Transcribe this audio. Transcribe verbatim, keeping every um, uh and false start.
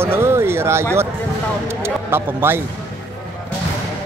អើយរាយុទ្ធដប់ប្រាំបី។